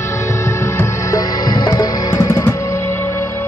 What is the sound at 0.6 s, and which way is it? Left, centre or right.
Music, left.